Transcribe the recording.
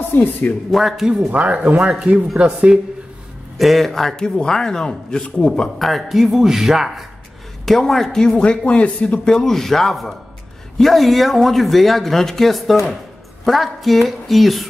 Assim, Ciro, o arquivo RAR é um arquivo para ser... arquivo RAR não, desculpa, arquivo JAR, que é um arquivo reconhecido pelo Java. E aí é onde vem a grande questão. Para que isso?